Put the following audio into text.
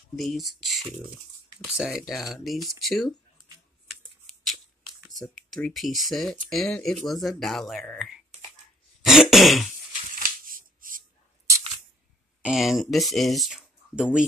These two. Upside down. These two. It's a three-piece set, and it was $1. And this is the week.